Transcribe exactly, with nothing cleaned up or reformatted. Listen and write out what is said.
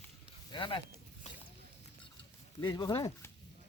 নিয়ে আসবো ওখানে।